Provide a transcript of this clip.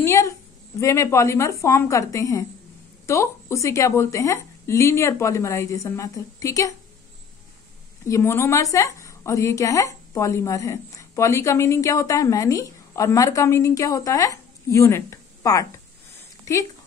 Linear वे में polymer form करते हैं तो उसे क्या बोलते हैं? Linear polymerisation method. ठीक है, ये मोनोमर्स है और ये क्या है? पॉलीमर है। पॉली का मीनिंग क्या होता है? मैनी, और मर का मीनिंग क्या होता है? Unit, part. ठीक।